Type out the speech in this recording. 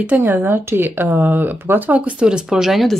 Pitanja, znači, pogotovo ako ste u raspoloženju da